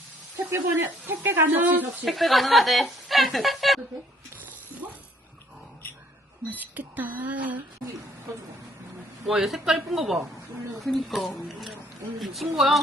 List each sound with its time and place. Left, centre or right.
0.5 s speech: right
2.0 s a woman's voice: centre
6.5 s speech: right
9.2 s a woman's voice: centre